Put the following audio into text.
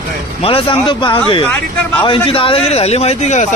मला सांगतो मागे. गाडी तर अहो, यांची दादागिरी झाली माहिती का?